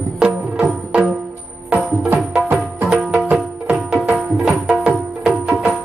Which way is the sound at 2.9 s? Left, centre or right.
Centre.